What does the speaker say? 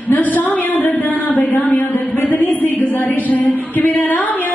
न शाम याद रखना ना बेगाम याद रखना, इतनी सी गुजारिश है कि मेरा नाम।